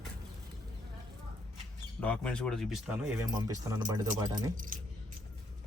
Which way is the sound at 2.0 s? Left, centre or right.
Centre.